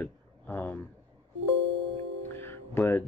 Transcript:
But